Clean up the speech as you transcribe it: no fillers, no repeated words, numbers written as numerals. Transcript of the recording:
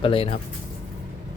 ไปเลยนะครับ